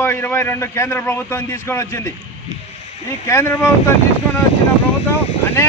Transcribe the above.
22 కేంద్ర ప్రభుత్వం తీసుకొని వచ్చింది. ఈ కేంద్ర ప్రభుత్వం తీసుకొని వచ్చిన ప్రభుత్వం అనేక